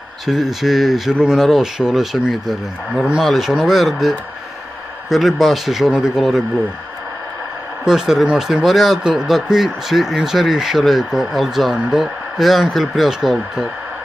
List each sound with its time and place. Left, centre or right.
0.3 s speech: centre
5.1 s speech: centre
7.8 s speech: centre